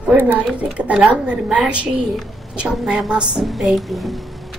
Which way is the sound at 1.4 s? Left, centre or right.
Centre.